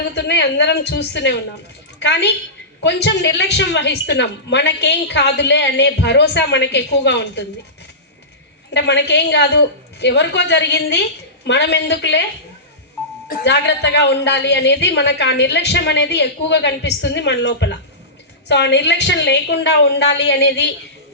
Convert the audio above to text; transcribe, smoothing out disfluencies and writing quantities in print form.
జరుగుతున్నాయి, అందరం చూస్తూనే ఉన్నాం. కానీ కొంచెం నిర్లక్ష్యం వహిస్తున్నాం. మనకేం కాదులే అనే భరోసా మనకి ఎక్కువగా ఉంటుంది. అంటే మనకేం కాదు, ఎవరికో జరిగింది, మనం ఎందుకులే, జాగ్రత్తగా ఉండాలి అనేది మనకు ఆ నిర్లక్ష్యం అనేది ఎక్కువగా కనిపిస్తుంది మన లోపల. సో ఆ నిర్లక్ష్యం లేకుండా ఉండాలి అనేది.